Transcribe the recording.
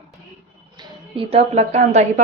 इथं आपला कांदाही.